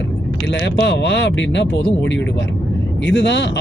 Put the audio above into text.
இல்லை ஏப்பா வா அப்படின்னா போதும் ஓடி விடுவார். இதுதான்.